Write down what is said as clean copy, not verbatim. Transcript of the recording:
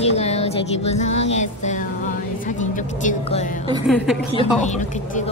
이가요, 제 기분 상하게 했어요. 사진 이렇게 찍을 거예요. 귀여워. 이렇게 찍어.